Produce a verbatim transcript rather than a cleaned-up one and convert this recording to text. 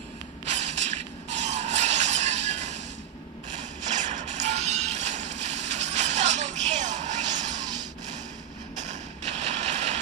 Double kill.